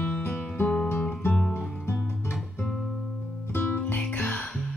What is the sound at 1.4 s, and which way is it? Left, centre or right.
Music, centre.